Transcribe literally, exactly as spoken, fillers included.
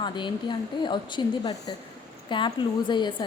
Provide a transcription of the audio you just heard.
అదేంటి అంటే వచ్చింది, but cap loose అయ్యేసరికి.